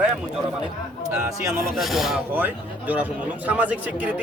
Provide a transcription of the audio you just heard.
Mui jora bani, siyan olode jora hoi, jora sumulung samajik sikriti.